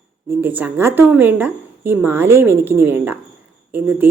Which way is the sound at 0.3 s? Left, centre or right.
Centre.